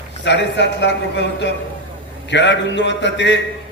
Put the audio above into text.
7.5 लाख रुपये होतं. खेळाडूंना आता ते.